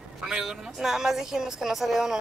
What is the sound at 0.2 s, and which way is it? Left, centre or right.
A woman's voice, centre.